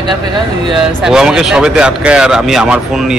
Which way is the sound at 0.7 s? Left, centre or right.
Centre.